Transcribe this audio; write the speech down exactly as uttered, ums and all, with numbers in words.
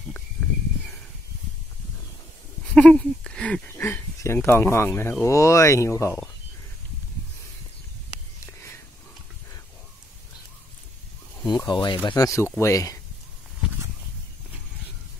เสียงทองห้องนะโอ้ยหิวเขา หุงเขาไว้บัดนั้นสุกเว้ย